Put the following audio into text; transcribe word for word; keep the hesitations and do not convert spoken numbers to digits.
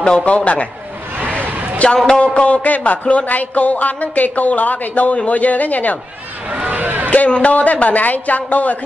ដូរគោដឹងហើយ ចង់ដូរគោគេ បើខ្លួនឯងគោអត់ហ្នឹង គេគោល្អ គេដូរជាមួយយើងហ្នឹងញាតិញោម គេមិនដូរទេ។ បើអ្នកឯងចង់ដូរឲ្យ